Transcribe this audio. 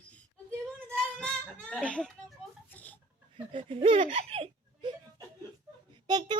দেখতে।